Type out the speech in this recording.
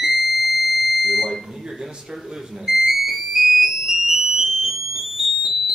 If you're like me, you're going to start losing it.